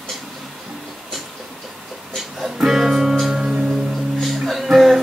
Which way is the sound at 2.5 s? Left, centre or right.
Centre.